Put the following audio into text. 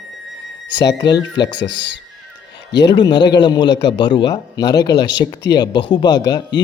Sacral plexus. ಎರಡು ನರಗಳ ಮೂಲಕ ಬರುವ ನರಗಳ ಶಕ್ತಿಯ ಬಹುಭಾಗ ಈ.